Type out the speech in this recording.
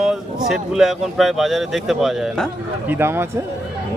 সেটগুলো এখন প্রায় বাজারে দেখতে পাওয়া যায় না। কি দাম আছে?